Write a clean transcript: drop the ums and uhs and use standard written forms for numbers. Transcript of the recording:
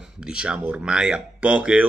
Diciamo ormai a poche